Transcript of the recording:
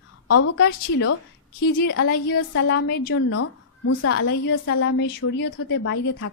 অবকাশ ছিল খিজির আলাইহিসসালামের জন্য মুসা আলাইহিসসালামের শরীয়ত হতে বাইরে থাকা।